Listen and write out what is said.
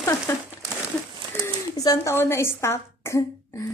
Isang taon na stock.